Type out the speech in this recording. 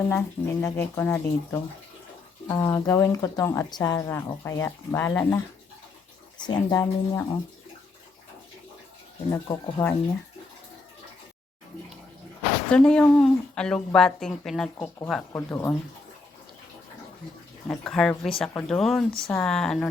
Na, nilagay ko na dito. Gawin ko tong atsara o kaya bahala na. Kasi ang dami niya, oh. Pinagkukuha niya. Ito na yung alugbating pinagkukuha ko doon. Nag-harvest ako doon sa ano.